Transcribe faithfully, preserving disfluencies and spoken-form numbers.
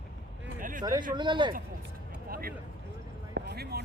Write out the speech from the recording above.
Suresh ഉള്ളിലല്ലേ?